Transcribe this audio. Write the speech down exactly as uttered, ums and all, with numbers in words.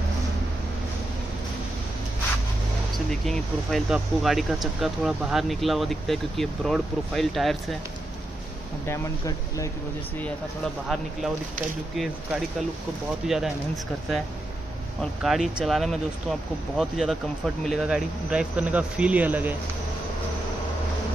से देखेंगे प्रोफाइल तो आपको गाड़ी का चक्का थोड़ा बाहर निकला हुआ दिखता है, क्योंकि ये broad profile tyres है और diamond cut alloy की वजह से ऐसा थोड़ा बाहर निकला हुआ दिखता है, जो कि इस गाड़ी का लुक को बहुत ही ज़्यादा एनहेंस करता है। और गाड़ी चलाने में दोस्तों आपको बहुत ही ज़्यादा कंफर्ट मिलेगा, गाड़ी ड्राइव करने का फील ही अलग है।